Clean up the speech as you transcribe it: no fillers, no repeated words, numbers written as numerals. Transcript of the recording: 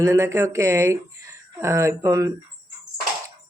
നിന്നൊക്കെ ഒക്കെ ആയി. ഇപ്പം.